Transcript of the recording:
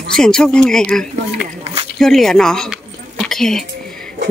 เสี่ยงโชคยังไงอะ โยนเหรียญเหรอ โอเค